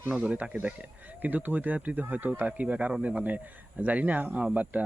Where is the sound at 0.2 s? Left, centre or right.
Right.